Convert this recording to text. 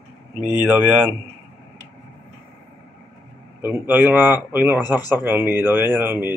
Umiilaw yan. Pag nakasaksak yan, umiilaw yan. Yan ang umiilaw.